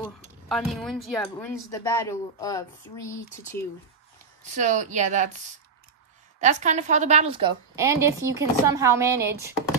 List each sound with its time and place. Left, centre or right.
0.0 s speech: centre
4.4 s a woman's voice: centre
6.4 s a woman's voice: centre